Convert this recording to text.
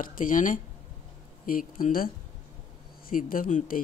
करते जाना, एक फंदा सीधा बुनते।